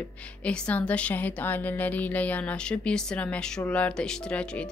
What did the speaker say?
Ehsanda şəhid ailələri ilə yanaşı bir sıra məşhurlar da iştirak edib.